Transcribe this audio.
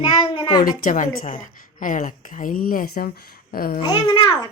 പൊടിച്ച പഞ്ചസാര ഇളക്കുക. അതിൽ ലേശം. അതെങ്ങനെ?